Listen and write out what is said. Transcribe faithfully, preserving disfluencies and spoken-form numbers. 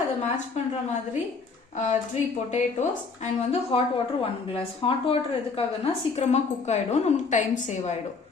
அதை மேட்ச் பண்ணுற மாதிரி three potatoes and வந்து hot water one glass. Hot water எதுக்காகனா சீக்கிரமாக குக் ஆகிடும், நமக்கு டைம் சேவ் ஆகிடும்.